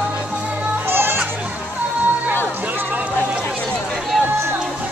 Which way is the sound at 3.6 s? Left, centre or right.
Centre.